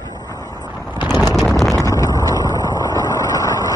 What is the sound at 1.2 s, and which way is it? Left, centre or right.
Clip-clop, centre.